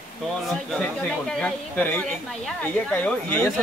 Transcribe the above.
Todos los se Yo me quedé ahí pero como desmayada. Ella cayó y ella se